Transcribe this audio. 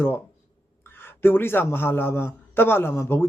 တော့ သီဝလိစမဟာလာဘံ သဗ္ဗလာဘံ ဘဝိ